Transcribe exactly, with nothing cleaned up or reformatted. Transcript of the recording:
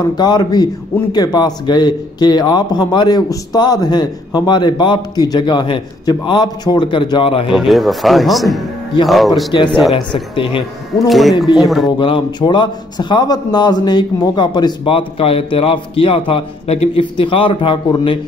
फनकार भी उनके पास गए कि आप हमारे उस्ताद हैं, हमारे बाप की जगह हैं, जब आप छोड़कर जा रहे हैं तो हम यहाँ पर कैसे रह सकते हैं। उन्होंने भी ये प्रोग्राम छोड़ा। सखावत नाज ने एक मौका पर इस बात का एतराफ़ किया था, लेकिन इफ्तिखार ठाकुर ने।